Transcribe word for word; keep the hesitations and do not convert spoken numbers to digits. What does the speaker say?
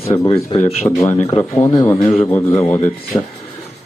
Близько, якщо два мікрофони, вони вже будуть заводитися.